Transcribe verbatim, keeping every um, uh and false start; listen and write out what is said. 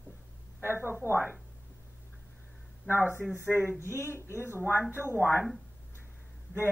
F of y. Now, since uh, g is one to one, then